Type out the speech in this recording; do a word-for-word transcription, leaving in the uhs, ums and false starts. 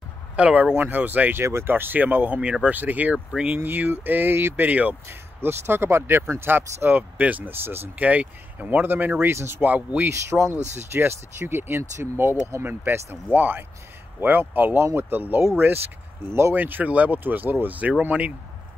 Hello everyone, Jose J with Garcia Mobile Home University here, bringing you a video. Let's talk about different types of businesses, okay? And one of the many reasons why we strongly suggest that you get into mobile home investing. Why? Well, along with the low risk, low entry level to as little as zero money.